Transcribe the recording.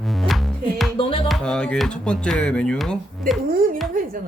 오케이. 너네도 자, 이게 첫 번째 메뉴. 근데 이런 거 있잖아.